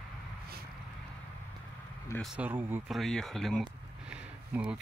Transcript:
Лесорубы проехали. Мы.